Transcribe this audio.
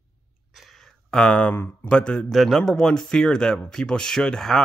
But the number one fear that people should have